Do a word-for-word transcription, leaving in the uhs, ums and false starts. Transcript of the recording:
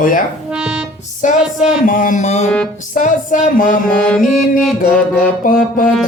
पाहूया. स स म म स स म म नी नी ग ग प प.